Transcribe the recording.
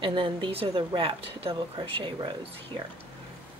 And then these are the wrapped double crochet rows here.